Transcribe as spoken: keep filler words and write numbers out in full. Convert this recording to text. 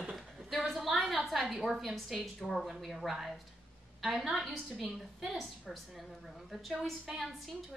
There was a line outside the Orpheum stage door when we arrived. I am not used to being the thinnest person in the room, but Joey's fans seemed to